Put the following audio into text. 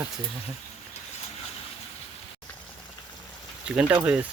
চিকেনটাও হয়ে এসেছে।